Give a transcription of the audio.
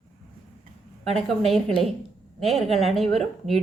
வணக்கம் நேயர்களே. நேயர்கள் அனைவரும்.